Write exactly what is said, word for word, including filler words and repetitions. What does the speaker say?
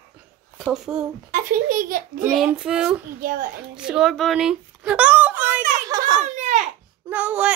Kofu. I think you get Mienfoo. Yellow energy. Scorbunny. Oh my god! No way.